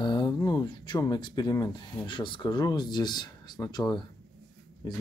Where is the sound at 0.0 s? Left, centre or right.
Centre.